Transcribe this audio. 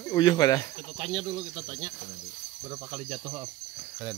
Uyuh kada. Kita tanya dulu, kita tanya. Berapa kali jatuh, Om?